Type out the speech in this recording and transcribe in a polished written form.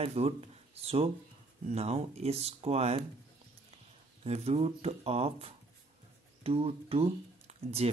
Root. So now square root of 2 2 0.